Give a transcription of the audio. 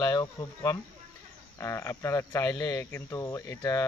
খুব কম। আপনারা চাইলে কিন্তু এটা।